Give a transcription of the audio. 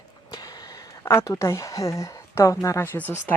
A tutaj to na razie zostaje.